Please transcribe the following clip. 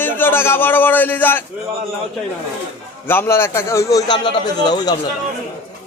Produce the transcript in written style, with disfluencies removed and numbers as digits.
300 টাকা বড় বড় ইলিশ। গামলার একটা, ওই গামলাটা পেতে দাও, ওই গামলাটা।